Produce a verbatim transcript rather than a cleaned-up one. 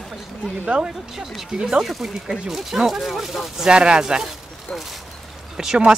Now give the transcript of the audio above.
Ты видал? Ты видал, какой ты козел? Ну, зараза. Причем.